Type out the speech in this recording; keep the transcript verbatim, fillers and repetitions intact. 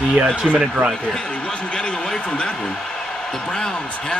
The uh, two-minute drive here. He wasn't getting away from that one. The Browns have.